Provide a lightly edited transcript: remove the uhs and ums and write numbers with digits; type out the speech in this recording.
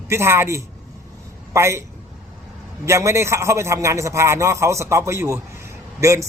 พิธาดิ ไป ยังไม่ได้เข้าไปทำงานในสภาเนาะเขา stop ไว้อยู่ เดิน